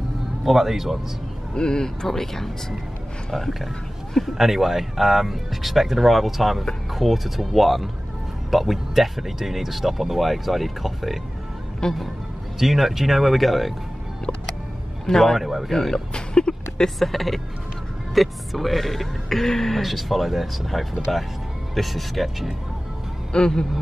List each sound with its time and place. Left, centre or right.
0.4 s speech: centre
1.5 s speech: left
2.0 s speech: centre
4.2 s speech: centre
11.8 s speech: left
12.5 s speech: centre
15.0 s speech: centre
15.3 s speech: centre
15.7 s speech: centre
16.1 s a sound: left
17.0 s speech: centre
19.8 s speech: centre
23.3 s speech: left